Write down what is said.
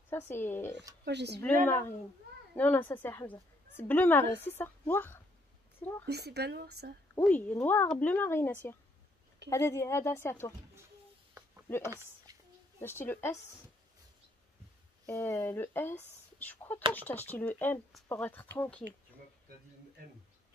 Ça, c'est Moi, j'ai bleu marine. Non, non, ça c'est Hamza. C'est bleu marine, c'est ça. Noir. C'est noir. Mais c'est pas noir, ça. Oui, noir, bleu marine, Asia. هذا c'est à toi. Le S. J'ai acheté le S. Le S. Je crois que je t'ai acheté le M pour être tranquille. T'as dit le M.